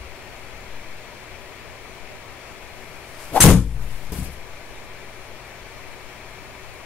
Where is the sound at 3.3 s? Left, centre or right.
Left.